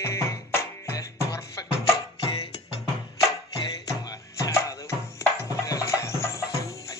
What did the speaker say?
Perfect. Okay.